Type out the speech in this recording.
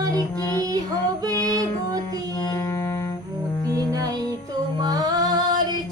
কি হবে গতি, মতি নাই তোমার।